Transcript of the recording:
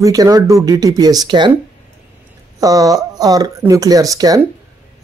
We cannot do DTPA scan or nuclear scan.